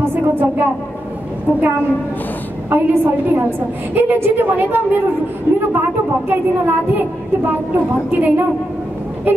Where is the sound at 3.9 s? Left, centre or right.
Right.